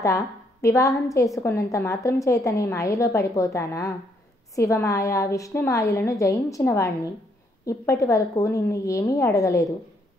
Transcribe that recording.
వివాహం చేసుకున్నంత మాత్రం చేతనే మాయలో పడిపోతానా? శివమాయ విష్ణుమాయలను జయించిన వాణ్ణి. ఇప్పటి వరకు నిన్ను ఏమీ అడగలేదు.